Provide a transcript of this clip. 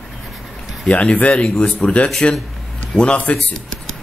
يعني varying with production، ونوع fixed.